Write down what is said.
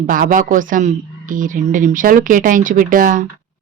బాబా కోసం ఈ 2 నిమిషాలు కేటాయించు బిడ్డా.